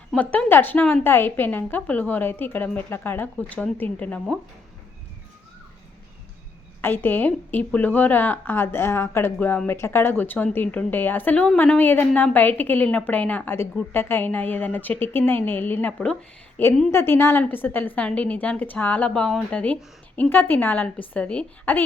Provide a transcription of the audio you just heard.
మొత్తం దర్శనం అంతా అయిపోయినాక పులిహోర అయితే ఇక్కడ మెట్ల కాడ కూర్చొని తింటున్నాము. అయితే ఈ పులిహోర అక్కడ మెట్ల కాడ కూర్చొని తింటుంటే అసలు మనం ఏదన్నా బయటికి వెళ్ళినప్పుడైనా, అది గుట్టకైనా ఏదన్నా చెట్టు కింద అయినా వెళ్ళినప్పుడు ఎంత తినాలనిపిస్తుంది తెలుసా అండి. నిజానికి చాలా బాగుంటుంది, ఇంకా తినాలనిపిస్తుంది. అది.